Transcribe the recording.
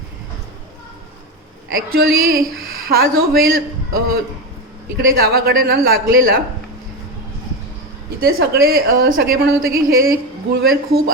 Actually हा जो वेल इकडे गावाकडे ना लागलेला, इथे सगळे म्हणत होते की हे गुळवेल खूप.